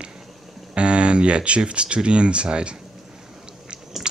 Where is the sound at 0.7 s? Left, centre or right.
Right.